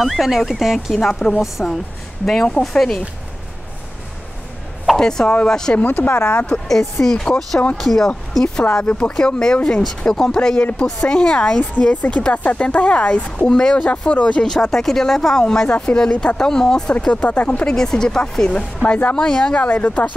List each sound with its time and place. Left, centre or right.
0.0 s speech: centre
0.9 s speech: centre
4.9 s speech: centre
5.8 s speech: left
7.0 s speech: centre
17.0 s speech: left
18.8 s speech: left